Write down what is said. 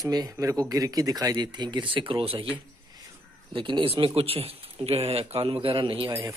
इसमें मेरे को गिर की दिखाई देती है, गिर से क्रॉस है ये, लेकिन इसमें कुछ जो है कान वगैरह नहीं आए हैं।